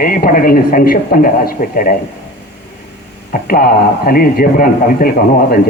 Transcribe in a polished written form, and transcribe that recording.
1000 పడగల్ని సంక్షిప్తంగా రాసి పెట్టాడు ఆయన. అట్లా ఖలీల్ జిబ్రాన్ కవితలకు అనువాదం.